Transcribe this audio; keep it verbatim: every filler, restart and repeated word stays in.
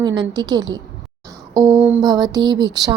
विनंती केली. ॐ भवती भिक्षा.